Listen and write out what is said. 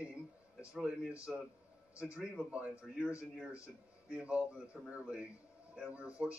It's really, I mean, it's a dream of mine for years and years to be involved in the Premier League, and we were fortunate.